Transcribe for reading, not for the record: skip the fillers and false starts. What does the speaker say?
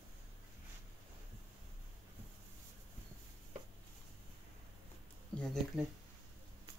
ये देख लें।